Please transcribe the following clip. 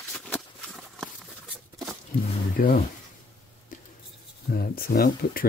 There we go. That's an output